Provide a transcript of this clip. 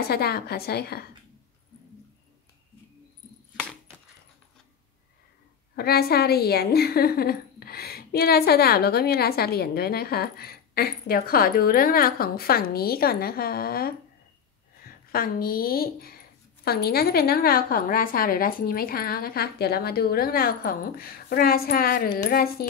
ชาดาบค่ะใช่ค่ะ ราชาเหรียญ มีราชาดาบแล้วก็มีราชาเหรียญด้วยนะคะอ่ะเดี๋ยวขอดูเรื่องราวของฝั่งนี้ก่อนนะคะ ฝั่งนี้น่าจะเป็นเรื่องราวของราชาหรือราชินีไม้เท้านะคะ เดี๋ยวเรามาดูเรื่องราวของราชาหรือราชินี